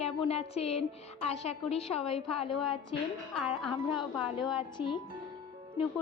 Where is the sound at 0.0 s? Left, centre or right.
Left.